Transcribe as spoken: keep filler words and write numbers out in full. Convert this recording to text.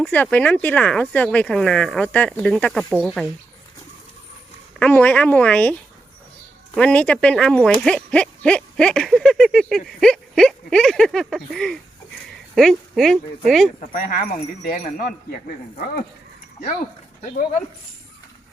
เสือกไปน้ำตีหล่าเอาเสือกไว้ข้างหน้าเอาแต่ดึงตะกระโปรงไป อาหมวยอาหมวย วันนี้จะเป็นอาหมวยเฮ้เฮ้เฮ้เฮ้ เฮ้เฮ้เฮ้ เฮ้ยเฮ้ยเฮ้ย ถ้าไปหาหมองดินแดงน่ะนอนเปียกเลยนั่นเออเดี๋ยวใส่โบกัน